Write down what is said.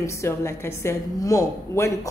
Himself, like I said, more when it